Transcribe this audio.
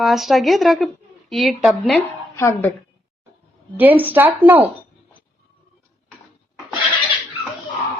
ಫಾಸ್ಟಾಗಿ ಅದ್ರಾಗ ಈ ಟಬ್ನ್ಯಾಗ ಹಾಕ್ಬೇಕು. Game start now.